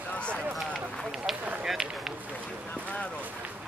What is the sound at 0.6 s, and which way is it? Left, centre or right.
Run, centre.